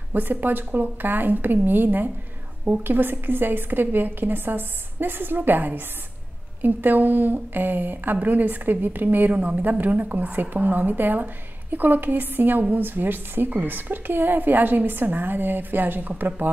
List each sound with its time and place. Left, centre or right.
0.1 s a woman's voice: right